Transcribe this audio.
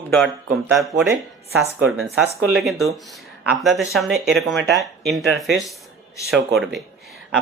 .com তারপরে search করবেন। Search করলে কিন্তু আপনাদের সামনে এরকম একটা ইন্টারফেস শো করবে।